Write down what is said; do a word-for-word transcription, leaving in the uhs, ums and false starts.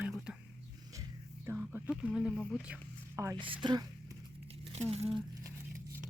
Має бути. Так, а тут у мене, мабуть, айстра. Угу.